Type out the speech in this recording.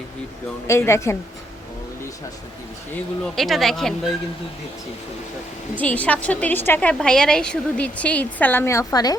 এই দেখেন, এটা দেখেন। আমরাই কিন্তু দিচ্ছি শুধু। জি, 730 টাকায় ভাইয়ারাই শুধু দিচ্ছে ঈদ সালামি অফারে।